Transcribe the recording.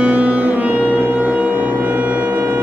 (no speech)